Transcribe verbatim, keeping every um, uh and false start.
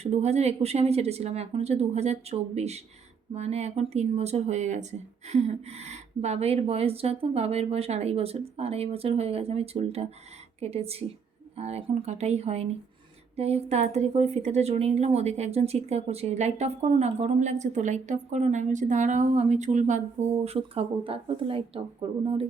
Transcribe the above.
দু হাজার একুশে আমি কেটেছিলাম, এখন হচ্ছে দু হাজার চব্বিশ, মানে এখন তিন বছর হয়ে গেছে। বাবাইয়ের বয়স যত, বাবাইয়ের বয়স আড়াই বছর, আড়াই বছর হয়ে গেছে আমি চুলটা কেটেছি, আর এখন কাটাই হয়নি। যাই হোক, তাড়াতাড়ি করে ফিতেটা জড়িয়ে নিলাম। ওদিকে একজন চিৎকার করছে, লাইটটা অফ করো না, গরম লাগছে তো, লাইটটা অফ করো না। আমি বলছি দাঁড়াও, আমি চুল বাঁধবো, ওষুধ খাবো, তারপর তো লাইটটা অফ করবো, নাহলে।